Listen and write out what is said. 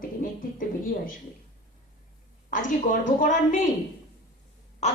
থেকে নেতৃত্ব বেরিয়ে আসবে। আজকে গর্ব করার নেই।